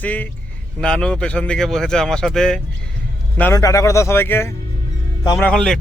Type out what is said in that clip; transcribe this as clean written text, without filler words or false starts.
নানু পেছন দিকে বসেছে আমার সাথে। নানু টাটা করে দাও সবাইকে। তো আমরা এখন।